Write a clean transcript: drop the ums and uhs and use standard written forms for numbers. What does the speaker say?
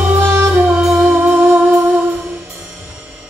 Ada.